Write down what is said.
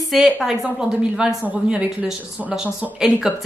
C'est par exemple en 2020, elles sont revenues avec leur chanson Helicopter.